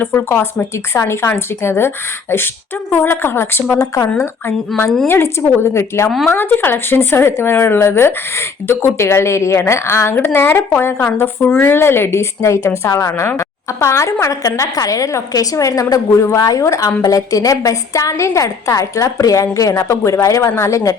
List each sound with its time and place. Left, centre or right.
0.0 s speech: left
2.9 s speech: left
3.8 s a woman's voice: left
4.7 s speech: centre
5.0 s speech: left
6.1 s speech: centre
6.3 s a woman's voice: left